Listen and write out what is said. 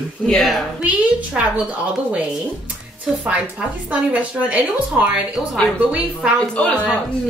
Yeah. We traveled all the way to find Pakistani restaurant, and it was hard. It was hard, but we found one. It's always hard.